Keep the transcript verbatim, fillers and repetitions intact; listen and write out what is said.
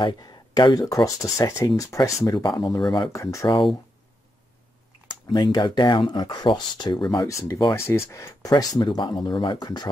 Go across to settings, press the middle button on the remote control, and then go down and across to remotes and devices, press the middle button on the remote control.